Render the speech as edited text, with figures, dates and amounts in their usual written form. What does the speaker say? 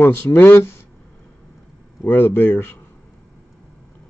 Smith. Where are the Bears?